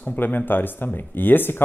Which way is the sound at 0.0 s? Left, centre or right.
Left.